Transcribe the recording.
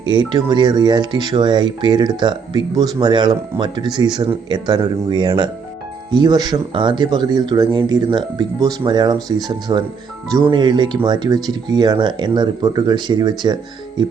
ഏറ്റവും വലിയ reality ഷോയായി പേരെടുത്ത big boss Malayalam മറ്റൊരു സീസൺ എത്താനൊരുങ്ങുകയാണ്. ഈ വർഷം ആദ്യ പകുതിയിൽ തുടങ്ങേണ്ടിയിരുന്ന big boss Malayalam season 7 June 7-ലേക്ക് മാറ്റിവെച്ചിരിക്കുകയാണ് എന്ന റിപ്പോർട്ടുകൾ ശരിവെച്ച്.